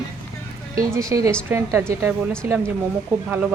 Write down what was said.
এই যে সেই রেস্টুরেন্টটা যেটা বলেছিলাম যে মোমো খুব ভালো।